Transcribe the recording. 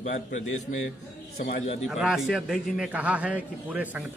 बार प्रदेश में समाजवादी पार्टी। राष्ट्रीय अध्यक्ष जी ने कहा है कि पूरे संगठन।